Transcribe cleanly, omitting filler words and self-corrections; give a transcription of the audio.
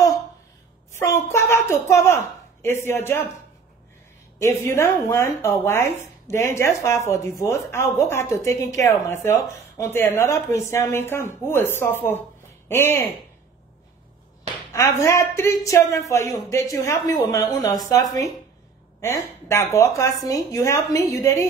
From cover to cover is your job. If you don't want a wife, then just file for divorce. I'll go back to taking care of myself until another Prince Charming come who will suffer. And I've had 3 children for you. Did you help me with my own suffering? Eh? That God caused me? You helped me? You didn't.